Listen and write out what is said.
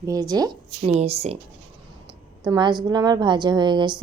ভেজে নিয়েছি। তো মাছগুলো আমার ভাজা হয়ে গেছে।